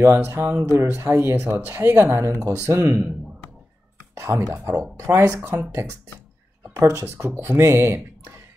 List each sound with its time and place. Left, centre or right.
0.0 s speech: right
2.3 s speech: right
4.1 s speech: right
6.7 s speech: right